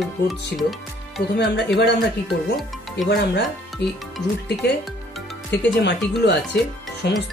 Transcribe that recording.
Growth ছিল। প্রথমে আমরা এবার কি করব, এবার আমরা এই রুটটিকে থেকে যে মাটিগুলো আছে সমস্ত।